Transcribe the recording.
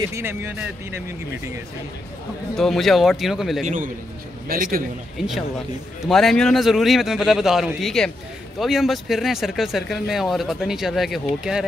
तीन MUN है, तीन MUN की मीटिंग है, सही। तो मुझे अवार्ड तीनों को मिलेगा? तीनों को मिलेंगे, मैं लिख के दूंगा ना। इंशाअल्लाह। तुम्हारा MUN होना ज़रूरी है, मैं तुम्हें पता बता रहा हूँ, ठीक है। तो अभी हम बस फिर रहे हैं सर्कल सर्कल में और पता नहीं चल रहा है कि हो क्या रहा है।